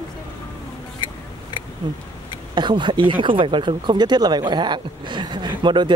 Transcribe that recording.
Ừ. À, không, ý anh không phải, không nhất thiết là phải ngoại hạng mà đội tuyển.